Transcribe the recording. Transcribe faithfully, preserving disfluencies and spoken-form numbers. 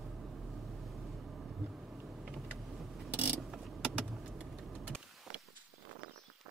(no speech)